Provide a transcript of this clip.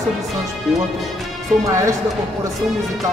Dos Santos Porto, sou maestro da Corporação Musical.